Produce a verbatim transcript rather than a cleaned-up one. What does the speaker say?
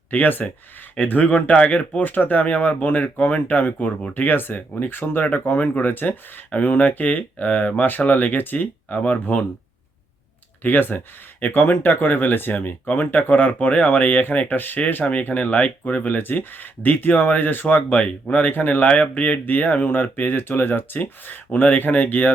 ঠিক আছে? এই দুই ঘন্টা আগের পোস্টটাতে আমি আমার বোনের কমেন্টটা আমি করব, ঠিক আছে? উনি সুন্দর একটা কমেন্ট করেছে, আমি ওনাকে মাশাল্লাহ লিখেছি আমার বোন, ঠিক আছে? এই কমেন্টটা করে ফেলেছি আমি। কমেন্টটা করার পরে আমার এই এখানে একটা শেষ, আমি এখানে লাইক করে ফেলেছি। দ্বিতীয় আমার এই যে সোহাগ ভাই, ওনার এখানে লাইভ আপডেট দিয়ে আমি ওনার পেজে চলে যাচ্ছি। ওনার এখানে গিয়ে।